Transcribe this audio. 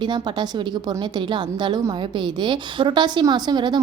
தான் பட்டாசு வெடிக்க போகிறோன்னே தெரியல, அந்த அளவு மழை பெய்யுது. புரட்டாசி மாதம் விரதம்.